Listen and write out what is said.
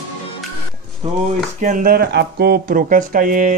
तो इसके अंदर आपको प्रोकस का ये